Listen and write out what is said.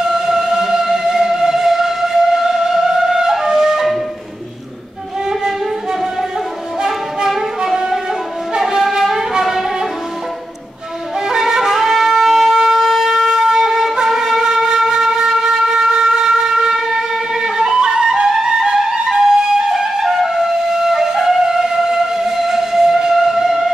(no speech)